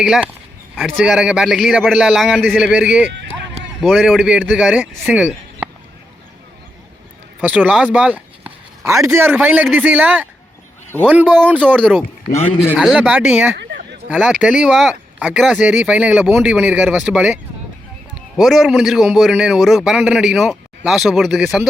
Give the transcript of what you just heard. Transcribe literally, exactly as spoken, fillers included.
அடிச்சுக்காரங்க. Battle கிளியராக படல. Long on திசையில் பேருக்கு. போலரே ஓடி போய் எடுத்துருக்காரு. சிங்கிள். ஃபர்ஸ்ட் ஒரு லாஸ்ட் பால் அடிச்சுக்காருக்கு ஃபைன் லெக் திசையில். One bounce, over the rope. நான்கு. நல்ல பேட்டிங்க. நல்லா தெளிவாக அக்ராஸ் ஏறி ஃபைனலில் பவுண்டரி பண்ணியிருக்காரு. ஃபர்ஸ்ட் பாலே. ஒரு ஓவர் முடிஞ்சிருக்கு, ஒம்பது ரன். ஒரு ஓவர் பன்னெண்டு ரன் அடிக்கணும் லாஸ்ட் போகிறதுக்கு. சந்தோஷ்.